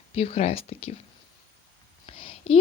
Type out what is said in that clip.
півхрестиків. І